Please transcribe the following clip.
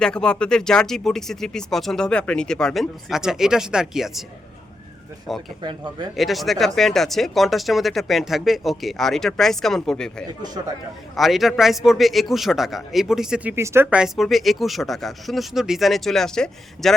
দেখাবো আপনাদের, যার যে বুটিক্সের থ্রি পিস পছন্দ হবে আপনারা নিতে পারবেন। আচ্ছা, এটার সাথে আর কি আছে? ওকে, প্যান্ট হবে। এটার সাথে একটা প্যান্ট আছে, কন্ট্রাস্টের মধ্যে একটা প্যান্ট থাকবে। ওকে, আর এটার প্রাইস কেমন পড়বে ভাইয়া? 2100 টাকা। আর এটার প্রাইস পড়বে 2100 টাকা। এই বুটিক্সের থ্রি পিসটার প্রাইস পড়বে 2100 টাকা। সুন্দর সুন্দর ডিজাইনে চলে আসে। যারা